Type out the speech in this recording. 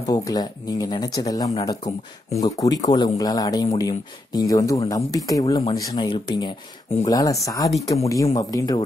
போக்கில் நீங்கள் நினச்சதெல்லாம் நடக்கும். உங்கள் குறிக்கோளை உங்களால் அடைய முடியும். நீங்கள் வந்து ஒரு நம்பிக்கை உள்ள மனுஷனாக இருப்பீங்க. உங்களால் சாதிக்க முடியும் அப்படின்ற ஒரு